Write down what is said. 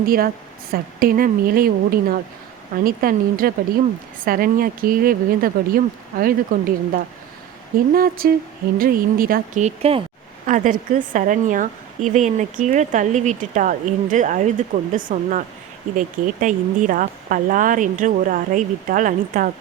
இந்திரா சட்டென மேலே ஓடினாள். அனிதா நின்றபடியும் சரண்யா கீழே விழுந்தபடியும் அழுது கொண்டிருந்தாள். என்னாச்சு என்று இந்திரா கேட்க, அதற்கு சரண்யா, இவ என்னை கீழே தள்ளி விட்டுட்டாள் என்று அழுது கொண்டு சொன்னாள். இதை கேட்ட இந்திரா பலார் என்று ஒரு அறை விட்டாள் அனிதாவுக்கு.